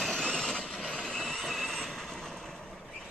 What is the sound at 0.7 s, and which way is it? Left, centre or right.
Train, centre.